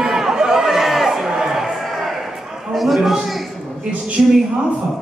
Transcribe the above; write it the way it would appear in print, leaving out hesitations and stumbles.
Oh, look, it's Jimmy Hoffa.